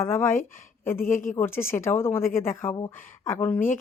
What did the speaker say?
দাদাভাই এদিকে কি করছে সেটাও তোমাদেরকে দেখাবো। এখন মেয়ে।